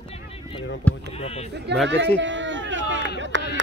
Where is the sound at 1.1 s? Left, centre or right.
Left.